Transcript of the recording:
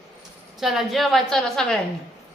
चला जेवाय चला सगळ्यांनी.